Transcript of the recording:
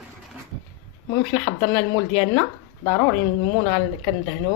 المهم حنا حضرنا ال moule ديالنا، ضروري ال moule كندهنوه.